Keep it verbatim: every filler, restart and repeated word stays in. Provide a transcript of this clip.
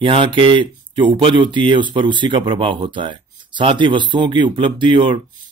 यहाँ के जो उपज होती है उस पर उसी का प्रभाव होता है। साथ ही वस्तुओं की उपलब्धि और।